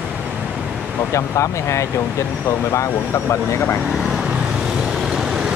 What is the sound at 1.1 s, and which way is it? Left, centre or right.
Speech, left.